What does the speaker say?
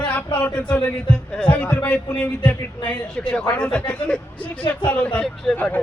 आपला हॉटेल चालवली तर सावित्रीबाई पुणे विद्यापीठ नाही, ते काढून टाकायचं, शिक्षक चालवतात. शिक्षक.